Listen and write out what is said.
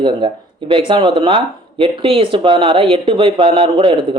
இப்போ எக்ஸாம்பிள் பார்த்தோம்னா 8:16 8/16 கூட எடுத்துக்கலாம்.